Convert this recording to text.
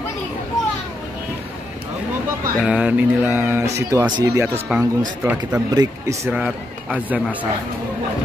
Dan inilah situasi di atas panggung setelah kita break istirahat azan asar.